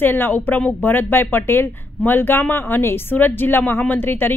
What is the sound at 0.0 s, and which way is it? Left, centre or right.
Speech, left.